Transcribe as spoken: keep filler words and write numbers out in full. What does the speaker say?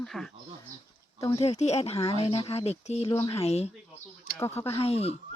ค่ะ ตรงที่ที่แอดหาเลยนะคะ เด็กที่ล้วงไห ก็เขาก็ให้